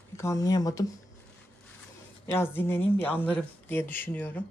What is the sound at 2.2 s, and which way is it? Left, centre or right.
Speech, centre.